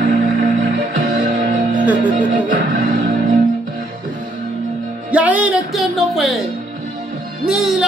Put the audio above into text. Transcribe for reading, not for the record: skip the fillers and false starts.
Y ahí quién no fue. Ni la